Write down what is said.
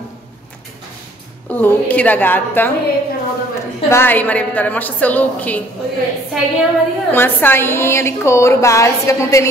Look da gata. Vai, Maria Vitória, mostra seu look. Segue a Mariana. Uma sainha de couro básica com tênis.